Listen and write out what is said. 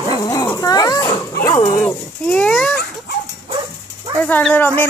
Huh? Yeah? There's our little mini.